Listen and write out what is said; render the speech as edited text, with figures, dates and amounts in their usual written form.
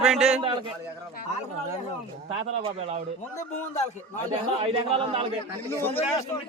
ఏంటి? తాతరా బాబాయ్ ఆవిడ. ముందే భూమి ఉంది వాళ్ళకి. 5 ఎకరాలు ఉంది వాళ్ళకి.